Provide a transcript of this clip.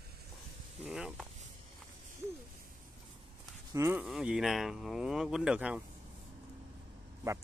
Ừ, gì nè, nó quýnh được không? Bập.